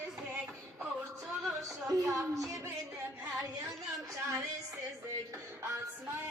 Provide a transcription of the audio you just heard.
Kurtuluşum yok ki benim, her yanım çaresizlik. Atmaya.